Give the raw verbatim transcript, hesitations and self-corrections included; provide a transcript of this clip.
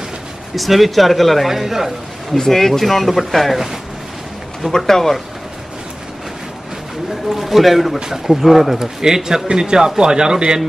इसमें भी चार कलर आएंगे। इसमें चिनॉन दुपट्टा आएगा, दुपट्टा work, full heavy दुपट्टा। खूबसूरत है सर। एक छत के नीचे आपको हजारों डिजाइन।